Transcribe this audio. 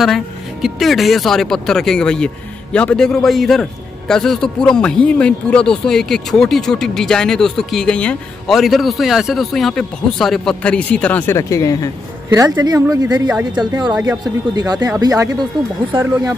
हैं, कितने ढेर सारे पत्थर रखेंगे भाई ये। यहाँ पे देख रहे हो भाई इधर कैसे दोस्तों पूरा महीन महीन पूरा दोस्तों एक एक छोटी छोटी डिजाइनें दोस्तों की गई हैं। और इधर दोस्तों ऐसे दोस्तों यहाँ पे बहुत सारे पत्थर इसी तरह से रखे गए हैं। फिलहाल चलिए हम लोग इधर ही आगे चलते हैं और आगे आप सभी को दिखाते हैं। अभी आगे दोस्तों बहुत सारे लोग यहाँ।